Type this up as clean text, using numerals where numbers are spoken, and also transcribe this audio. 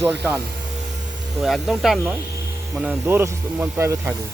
জল টান, তো একদম টান নয়, মানে দৌড় প্রায় থাকে।